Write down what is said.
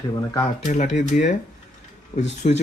মানে কাঠের লাঠি দিয়ে ওই সুইচ।